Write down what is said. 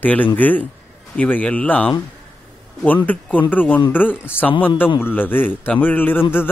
தெலுங்கு இவையெல்லாம் ஒன்றுக்கொன்று ஒன்று சம்பந்தம் உள்ளது. தமிழிலிருந்து.